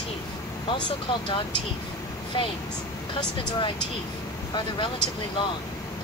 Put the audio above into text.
Teeth, also called dog teeth, fangs, cuspids or eye teeth, are the relatively long,